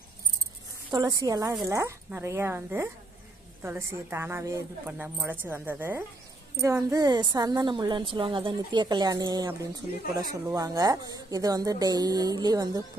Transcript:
துளசியெல்லாம் இதில் நிறையா வந்து துளசி தானாகவே இது பண்ண முளைச்சி வந்தது. இது வந்து சந்தன முல்லைன்னு சொல்லுவாங்க, அதை நித்திய கல்யாணி அப்படின்னு சொல்லி கூட சொல்லுவாங்க. இது வந்து டெய்லி வந்து